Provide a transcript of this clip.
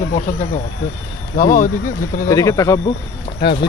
বসার জায়গা আছে, যাবা ওইদিকে ভিতরে যাবা? এদিকে তাকাবো। হ্যাঁ।